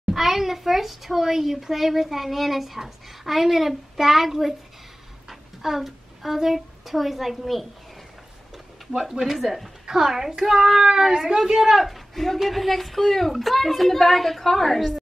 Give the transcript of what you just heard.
I am the first toy you play with at Nana's house. I am in a bag with of other toys like me. What is it? Cars. Cars! Go get up! Go get the next clue. It's in the bag of cars.